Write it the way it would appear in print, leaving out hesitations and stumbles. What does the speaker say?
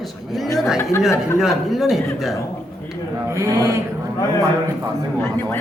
1년 아니 1년, 1년, 1년에 일인데. 너무 많이 올리면 안 되고.